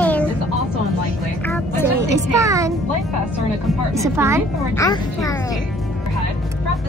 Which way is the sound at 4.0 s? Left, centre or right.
Centre.